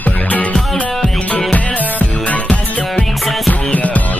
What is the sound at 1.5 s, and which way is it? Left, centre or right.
Music, left.